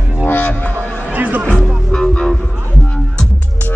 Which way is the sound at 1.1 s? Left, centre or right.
Right.